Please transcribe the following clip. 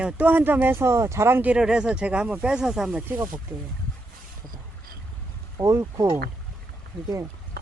또 한 점 해서 자랑질을 해서 제가 한번 뺏어서 한번 찍어 볼게요. 어이쿠, 이게.